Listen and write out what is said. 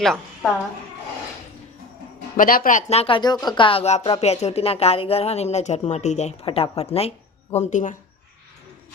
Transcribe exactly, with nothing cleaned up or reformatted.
લો. બધા પ્રાર્થના કરજો કે કા- આપણા પેચોટીના કારીગર હોય ને એમને ઝટ મટી જાય ફટાફટ, નહીં ગોમતીમાં?